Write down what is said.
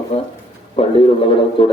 പള്ളിയിലുള്ളവരെ.